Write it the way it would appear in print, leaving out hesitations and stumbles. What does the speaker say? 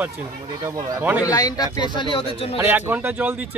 পাচ্ছি না। অনেক লাইনটা স্পেশালি ওদের জন্য। আরে 1 ঘন্টা জল দিচ্ছে।